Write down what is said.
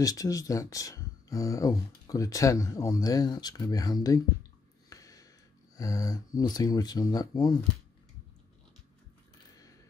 Resistors that, oh, got a 10 on there, that's going to be handy. Nothing written on that one.